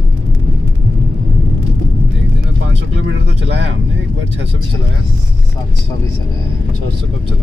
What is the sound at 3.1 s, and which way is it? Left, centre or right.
Vehicle, right.